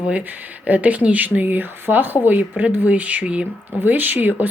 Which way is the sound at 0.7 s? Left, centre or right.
Right.